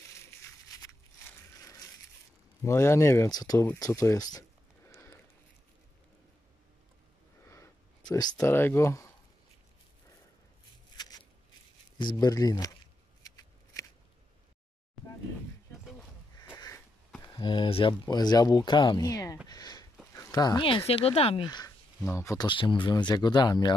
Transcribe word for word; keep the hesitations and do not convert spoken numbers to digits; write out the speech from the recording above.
No ja nie wiem, co to, co to jest. Coś starego i z Berlina. Z, jab z jabłkami. Nie. Tak. Nie, z jagodami. No, potocznie mówimy z jagodami.